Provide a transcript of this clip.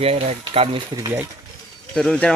এরা কাঠ মিস্ত্রি বিয়াই। তো রোজার।